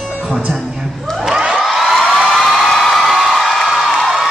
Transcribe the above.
ขอจันครับ